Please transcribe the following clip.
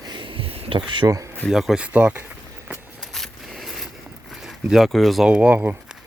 Так що якось так. Дякую за увагу.